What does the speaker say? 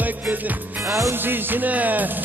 Kızım, avşişine.